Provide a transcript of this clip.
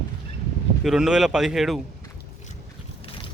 ఈ 2017.